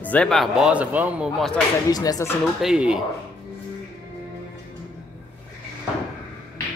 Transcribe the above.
Zé Barbosa, vamos mostrar serviço nessa sinuca aí.